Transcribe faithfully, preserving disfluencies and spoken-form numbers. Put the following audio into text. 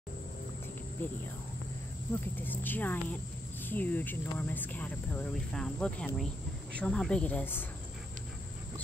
Take a video. Look at this giant, huge, enormous caterpillar we found. Look, Henry. Show him how big it is.